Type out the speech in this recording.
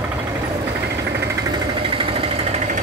(no speech)